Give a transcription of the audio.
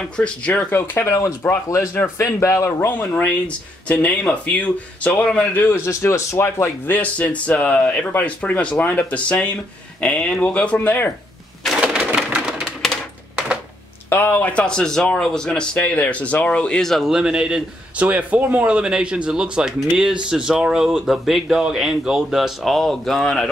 Chris Jericho, Kevin Owens, Brock Lesnar, Finn Balor, Roman Reigns, to name a few. So what I'm going to do is just do a swipe like this since everybody's pretty much lined up the same, and we'll go from there. Oh, I thought Cesaro was going to stay there. Cesaro is eliminated. So we have four more eliminations. It looks like Miz, Cesaro, the Big Dog, and Goldust all gone. I